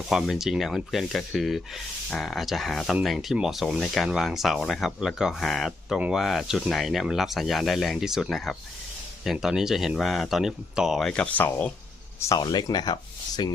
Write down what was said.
ความเป็นจริงเนี่ยเพื่อนๆก็คืออาจจะหาตำแหน่งที่เหมาะสมในการวางเสานะครับ แล้วก็หาตรงว่าจุดไหนเนี่ยมันรับสัญญาณได้แรงที่สุดนะครับ อย่างตอนนี้จะเห็นว่าตอนนี้ผมต่อไว้กับเสาเล็กนะครับ ซึ่ง